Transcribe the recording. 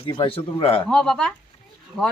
কি পাইছো তোমরা? হ্যাঁ বাবা।